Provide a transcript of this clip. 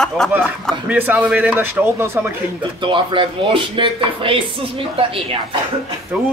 Aber wir sind aber weder in der Stadt noch sind wir Kinder. Die Dorfleute waschen nicht, die fressen's mit der Erde. Du,